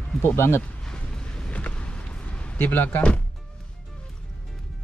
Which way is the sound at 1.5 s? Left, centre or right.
Left.